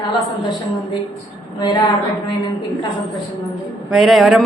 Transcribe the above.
చాలా సంతోషంగా ఉంది. వైరా ఆడబిడ్డమైనందుకు ఇంకా సంతోషంగా ఉంది. వైరా ఎవరమ్మా?